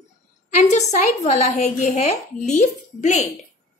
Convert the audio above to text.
And जो side वाला है ये है लीफ ब्लेड।